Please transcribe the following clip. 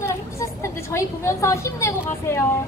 힘드셨을 텐데 저희 보면서 힘내고 가세요.